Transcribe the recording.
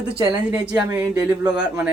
Challenge নিয়েছি আমি daily blogger, মানে।